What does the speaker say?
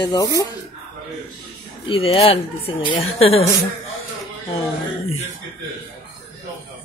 Doble. Ideal, dicen allá. Ay.